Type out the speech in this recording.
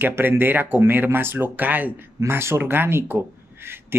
Que aprender a comer más local, más orgánico.